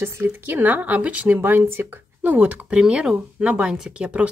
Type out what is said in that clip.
Следки на обычный бантик. Ну вот, к примеру, на бантик я просто